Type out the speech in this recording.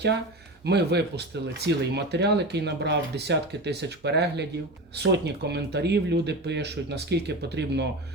Ми випустили цілий матеріал, який набрав десятки тисяч переглядів, сотні коментарів люди пишуть, наскільки потрібно.